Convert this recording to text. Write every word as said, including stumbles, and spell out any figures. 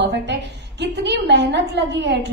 Perfect है। कितनी मेहनत लगी है।